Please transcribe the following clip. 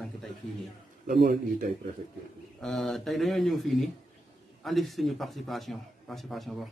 Tey fii nii. Lan moo leen indi tey préfecture? Tey dañoo ñëw fii nii andi si suñu participation boo.